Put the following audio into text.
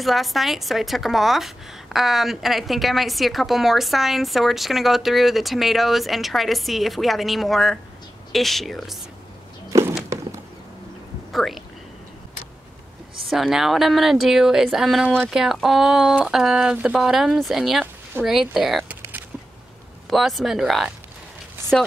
Last night, so I took them off, and I think I might see a couple more signs, so we're just gonna go through the tomatoes and try to see if we have any more issues. Great. So now what I'm gonna do is I'm gonna look at all of the bottoms, and yep, right there, blossom end rot. So